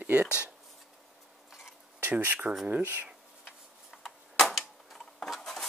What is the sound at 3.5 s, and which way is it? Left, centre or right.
Tick-tock, centre.